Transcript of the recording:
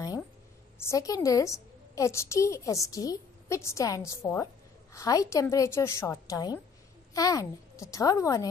Second is HTST, which stands for high temperature short time, and the third one